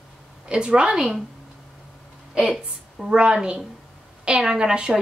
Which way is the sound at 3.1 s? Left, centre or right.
Right.